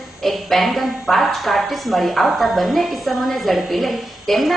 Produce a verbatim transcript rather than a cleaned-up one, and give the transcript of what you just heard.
એક પેનગન, પાંચ કાર્ટ્રીજ મળી આવતા બંને ઈસમોને ઝડપી લઈ તેમના.